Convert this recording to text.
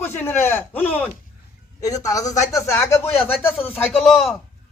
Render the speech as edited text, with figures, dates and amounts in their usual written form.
কইছেন রে, শুনুন, এই যে তারা যে যাইতাছে, আগে বইয়া যাইতাছে যে সাইকেল।